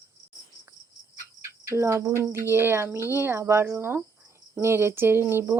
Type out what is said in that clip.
লবণ দিয়ে আমি আবারও নেড়ে চেড়ে নিব।